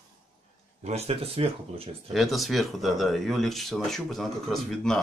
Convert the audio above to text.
Значит, это сверху получается? Это сверху, да. Ее легче всего нащупать, она как раз видна.